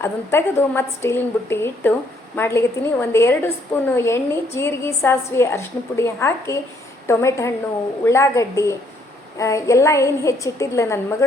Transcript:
ಅದನ್ನು ತೆಗೆದು ಮತ್ತು ಸ್ಟೀಲಿನ ಬುಟ್ಟಿ ಇಟ್ಟು ಮಾಡ್ಲಿಕತ್ತೀನಿ. ಒಂದು 2 ಸ್ಪೂನು ಎಣ್ಣೆ, ಜೀರಿಗೆ, ಸಾಸಿವೆ, ಅರ್ಶಿನ ಪುಡಿ ಹಾಕಿ, ಟೊಮೆಟೊ ಹಣ್ಣು, ಉಳ್ಳಾಗಡ್ಡಿ ಎಲ್ಲ ಏನು ಹೆಚ್ಚಿಟ್ಟಿದ್ಲ ನನ್ನ ಮಗಳು.